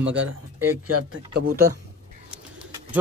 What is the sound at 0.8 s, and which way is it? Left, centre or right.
Speech, right.